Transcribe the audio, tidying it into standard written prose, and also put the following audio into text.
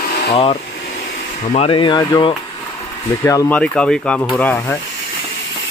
और हमारे यहाँ जो देखिए अलमारी का भी काम हो रहा है।